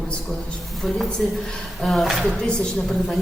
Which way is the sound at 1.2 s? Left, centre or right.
Centre.